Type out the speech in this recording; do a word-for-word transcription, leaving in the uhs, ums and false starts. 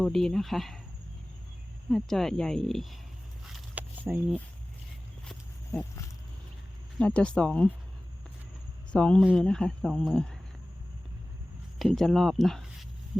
ดีนะคะ น่าจะใหญ่ ไซส์นี้ แบบ น่าจะสอง สองมือนะคะ สองมือ ถึงจะรอบเนาะ